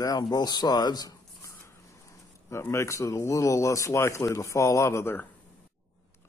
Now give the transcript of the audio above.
Down both sides. That makes it a little less likely to fall out of there.